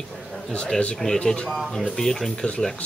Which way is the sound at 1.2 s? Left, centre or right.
Left.